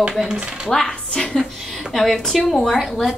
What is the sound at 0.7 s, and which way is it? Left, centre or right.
A woman's voice, centre.